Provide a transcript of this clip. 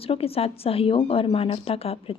के साथ सहयोग और मानवता का प्रतीक।